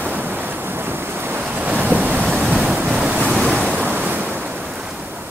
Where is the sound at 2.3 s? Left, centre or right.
Centre.